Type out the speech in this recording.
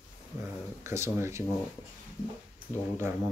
Касоне ки мо дору дармон.